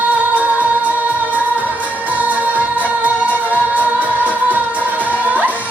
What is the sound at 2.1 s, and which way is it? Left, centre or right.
Music, right.